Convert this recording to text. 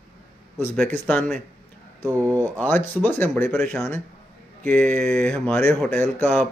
Uzbekistan में। तो आज सुबह से हम बड़े परेशान हैं कि हमारे होटल का।